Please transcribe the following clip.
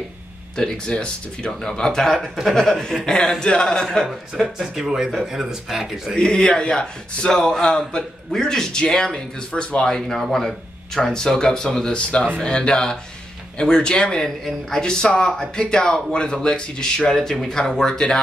That exists, if you don't know about that. And just give away the end of this package. Yeah. So, but we were just jamming because first of all, I want to try and soak up some of this stuff, and we were jamming, and I picked out one of the licks he just shredded, and we kind of worked it out.